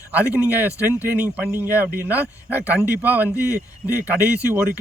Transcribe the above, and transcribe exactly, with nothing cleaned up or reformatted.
அதுக்கு நீங்கள் strength training பண்ணீங்க அப்படின்னா கண்டிப்பாக வந்து இந்த கடைசி ஒரு.